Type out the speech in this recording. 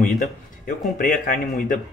Moída. Eu comprei a carne moída.